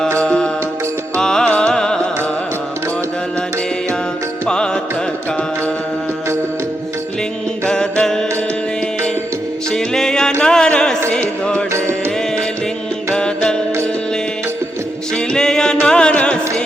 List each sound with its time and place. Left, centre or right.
0.2 s music: centre
4.4 s music: centre
7.7 s music: centre
9.6 s music: centre
11.7 s music: right
13.1 s music: centre
15.1 s music: centre